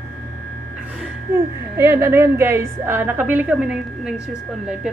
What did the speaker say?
Ayan, ano yan guys. Nakabili kami ng shoes online. Pero